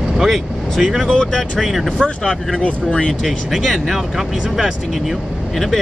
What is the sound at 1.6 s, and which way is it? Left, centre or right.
Speech, centre.